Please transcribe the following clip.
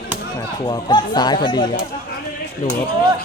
ตัวเป็นซ้ายพอดีครับ ดูครับ